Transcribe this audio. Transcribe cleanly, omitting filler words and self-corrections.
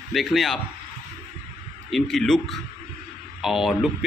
देख लें आप इनकी लुक और लुक।